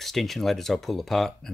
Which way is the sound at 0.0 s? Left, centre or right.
Centre.